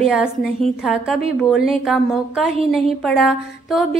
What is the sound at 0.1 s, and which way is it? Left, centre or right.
A woman's voice, centre.